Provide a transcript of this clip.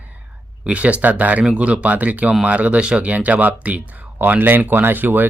विशेषतः धार्मिक गुरु, पादरी किंवा मार्गदर्शक यांच्या बाबतीत. ऑनलाईन कोणाशी.